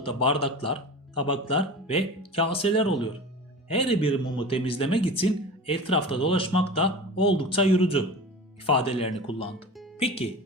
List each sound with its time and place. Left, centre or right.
0.0 s speech: centre